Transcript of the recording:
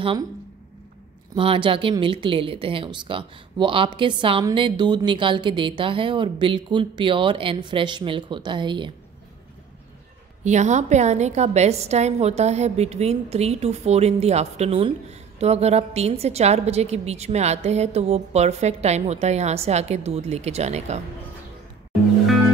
हम वहाँ जाके मिल्क ले लेते हैं उसका। वो आपके सामने दूध निकाल के देता है और बिल्कुल pure and fresh milk होता है ये। यहाँ पे आने का बेस्ट टाइम होता है between 3 to 4 in the afternoon. तो अगर आप 3 से 4 बजे के बीच में आते हैं तो वो परफेक्ट टाइम होता है यहाँ से आके दूध लेके जाने का।